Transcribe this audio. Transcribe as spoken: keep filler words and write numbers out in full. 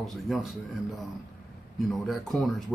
Was a youngster, and um, you know, that corner is where.